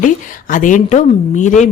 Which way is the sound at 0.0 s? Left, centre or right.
Left.